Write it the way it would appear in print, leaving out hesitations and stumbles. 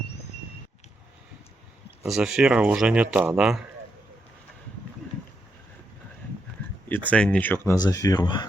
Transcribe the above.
Зафира уже не та, да? И ценничок на Зафиру.